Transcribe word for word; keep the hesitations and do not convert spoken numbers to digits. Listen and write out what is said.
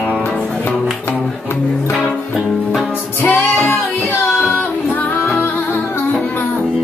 So tell your mama.